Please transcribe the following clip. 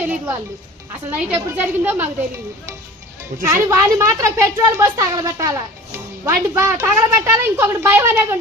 తెలియదు వాళ్ళు. అసలు నైట్ ఎప్పుడు జరిగిందో మాకు తెలియదు. కానీ వాడిని మాత్రం పెట్రోల్ బస్ తగలబెట్టాలా, వాడిని తగలబెట్టాలా. ఇంకొకటి భయం అనేది.